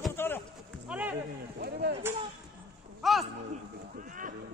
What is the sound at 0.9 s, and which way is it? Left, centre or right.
Speech, centre.